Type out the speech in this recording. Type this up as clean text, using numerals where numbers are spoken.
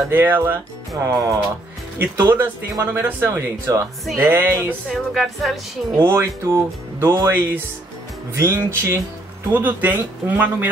Dela, ó. E todas têm uma numeração, gente, ó. Sim, 10, todas têm um lugar certinho. 8, 2, 20, tudo tem uma numeração.